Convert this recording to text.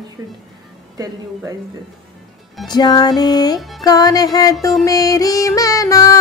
Should tell you guys this. जाने कौन है तू मेरी मैना।